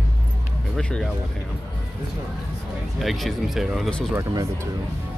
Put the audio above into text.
Maybe I should have got with ham. Egg, cheese, and potato. This was recommended too.